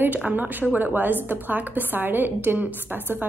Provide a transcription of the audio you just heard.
I'm not sure what it was. The plaque beside it didn't specify